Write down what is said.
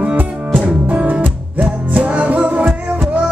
That double rainbow.